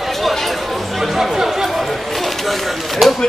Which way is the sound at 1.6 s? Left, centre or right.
Centre.